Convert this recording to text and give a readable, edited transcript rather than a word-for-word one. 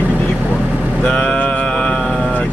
Недалеко. Да.